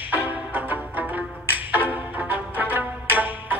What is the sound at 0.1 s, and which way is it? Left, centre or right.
Music, right.